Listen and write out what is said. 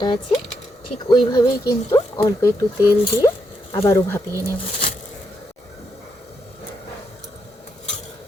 আছে ঠিক ওইভাবেই কিন্তু অল্প একটু তেল দিয়ে আবারও ভাপিয়ে নেব।